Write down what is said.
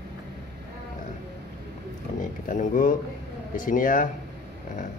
Nah, ini kita nunggu di sini ya. Nah.